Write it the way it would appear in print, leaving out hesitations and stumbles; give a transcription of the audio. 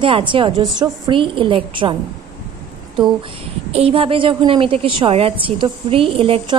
আছে অজস্র free electron. তো এইভাবে যখন আমি এটাকে সরাচ্ছি, তো ফ্রি ইলেকট্রন।